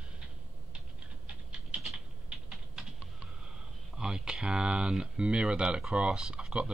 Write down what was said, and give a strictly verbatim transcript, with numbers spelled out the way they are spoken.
I can mirror that across. I've got the